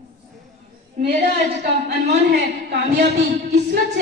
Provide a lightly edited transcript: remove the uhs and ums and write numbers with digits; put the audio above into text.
मेरा आज का अनुमान है कामयाबी किस्मत से।